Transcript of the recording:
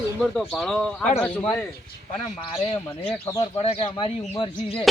ઉંમર તો ભાળો આ ના શોભે. પણ મારે મને ખબર પડે કે અમારી ઉંમર શી છે.